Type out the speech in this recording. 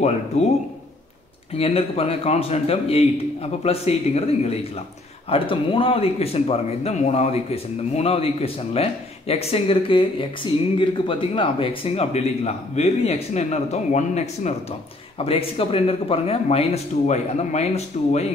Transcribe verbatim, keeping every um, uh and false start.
To இங்கே என்ன இருக்குது பாருங்கள், constant term eight. அப்போ ப்ளஸ் எயிட்டுங்கிறது இங்கே எழுதிக்கலாம். அடுத்த மூணாவது ஈக்குவேஷன் பாருங்கள். இந்த மூணாவது ஈக்குவேஷன், இந்த மூணாவது ஈக்குவேஷனில் எக்ஸ் எங்கே இருக்குது? எக்ஸ் இங்கே இருக்குது பார்த்தீங்களா? அப்போ எக்ஸ் எங்கே அப்படி எழுதிக்கலாம். வெறும் எக்ஸ்னு என்ன அர்த்தம்? ஒன் எக்ஸ்னு அர்த்தம். அப்புறம் எக்ஸுக்கு அப்புறம் என்ன இருக்குது பாருங்கள், minus two Y. அந்த minus two Y.